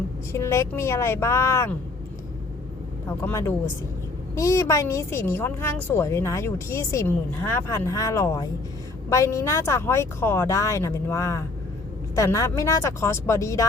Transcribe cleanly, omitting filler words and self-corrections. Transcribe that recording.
ชิ้นเล็กมีอะไรบ้าง เราก็มาดูสิ นี่ใบนี้สีนี้ค่อนข้างสวยเลยนะ อยู่ที่ 45,500 ใบนี้น่าจะห้อยคอได้นะเป็นว่า แต่น่าไม่น่าจะ crossbody ได้